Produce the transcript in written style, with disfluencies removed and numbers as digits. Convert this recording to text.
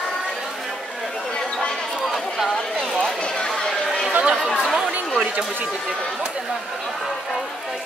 スマホリングをりちゃん欲しいって言ってるけど持ってない。